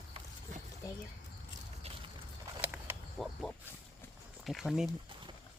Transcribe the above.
ได้อยู่ เห็ดขมิ้น